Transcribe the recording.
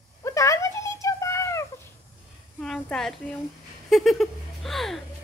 उतार मुझे नीचे उतार। हाँ उतार रही हूँ।